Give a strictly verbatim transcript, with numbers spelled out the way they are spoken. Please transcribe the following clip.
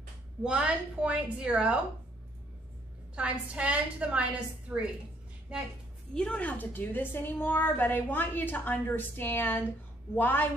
one point zero times ten to the minus three. Now, you don't have to do this anymore, but I want you to understand why